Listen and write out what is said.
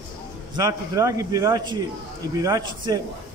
Zato, dragi birači i biračice,